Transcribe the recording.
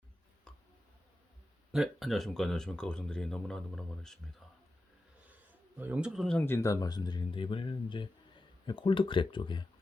네, 안녕하십니까, 안녕하십니까. 고생들이 너무나 너무나 많으십니다. 용접 손상 진단 말씀드리는데, 이번에는 이제 cold crack 쪽에.